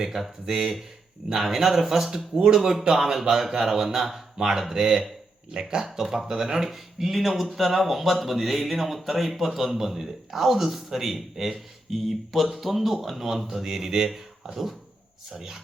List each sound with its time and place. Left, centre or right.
0.0 s a man's voice: centre
0.4 s a man's voice: centre
6.0 s a man's voice: centre
14.5 s a man's voice: centre